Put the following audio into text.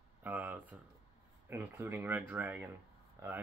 Including Red Dragon. I